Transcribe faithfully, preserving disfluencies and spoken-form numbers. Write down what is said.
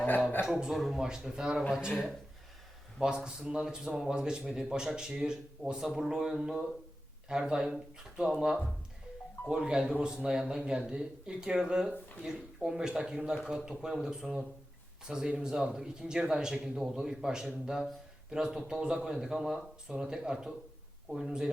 Vallahi çok zor bir maçtı. Fenerbahçe baskısından hiçbir zaman vazgeçmedi. Başakşehir o sabırlı oyununu her daim tuttu ama gol geldi. Rossi'nin ayağından geldi. İlk yarıda on beş dakika yirmi dakika top oynamadık, sonra sazı elimize aldık. İkinci yarıda aynı şekilde oldu. İlk başlarında biraz toptan uzak oynadık ama sonra tekrar oyunumuzu ele